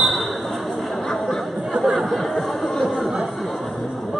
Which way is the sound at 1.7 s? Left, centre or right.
Centre.